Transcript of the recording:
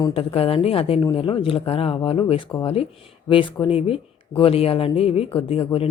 ఉంటుంది కదండి, అదే నూనెలో జీలకర్ర ఆవాలు వేసుకోవాలి. వేసుకొని ఇవి గోలియాలండి. ఇవి కొద్దిగా గోలిన.